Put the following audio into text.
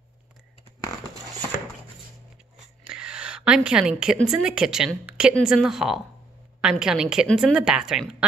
I'm counting kittens in the kitchen, kittens in the hall. I'm counting kittens in the bathroom.